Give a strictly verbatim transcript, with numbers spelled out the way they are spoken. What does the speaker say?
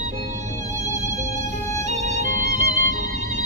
(no speech)